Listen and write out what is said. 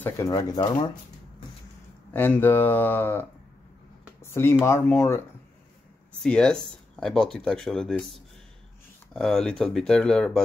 Second Rugged Armor. And Slim Armor CS. I bought it actually this a little bit earlier, but